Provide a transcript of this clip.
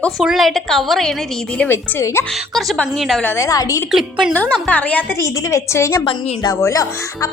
ഫുള്ളായിട്ട് കവർ ചെയ്യണ രീതിയിൽ വെച്ച് കഴിഞ്ഞാൽ കുറച്ച് ഭംഗി ഉണ്ടാവുമല്ലോ. അതായത് അടിയിൽ ക്ലിപ്പ് ഉണ്ടെന്ന് നമുക്ക് അറിയാത്ത രീതിയിൽ വെച്ച് കഴിഞ്ഞാൽ ഭംഗി ഉണ്ടാവുമല്ലോ.